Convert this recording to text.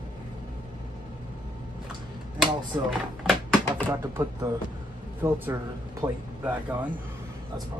And also, I forgot to put the filter plate back on. That's probably